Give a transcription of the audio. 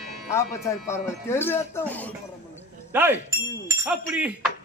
அப்ப சரி பரவாயில்ல, தெரியாதான் உங்களுக்கு போடுற. டேய், அப்படி.